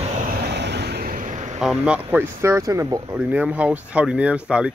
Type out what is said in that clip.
I'm not quite certain about the name house, how the name Sally.